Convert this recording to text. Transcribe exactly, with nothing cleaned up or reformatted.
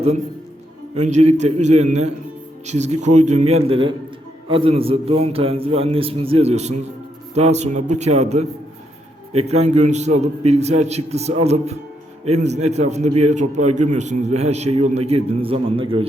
Öncelikle üzerine çizgi koyduğum yerlere adınızı, doğum tarihinizi ve anne isminizi yazıyorsunuz. Daha sonra bu kağıdı ekran görüntüsü alıp bilgisayar çıktısı alıp evinizin etrafında bir yere toprağa gömüyorsunuz ve her şey yoluna girdiğini zamanla göreceksiniz.